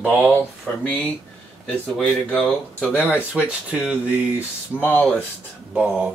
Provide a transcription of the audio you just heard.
Ball for me is the way to go. So then I switched to the smallest ball.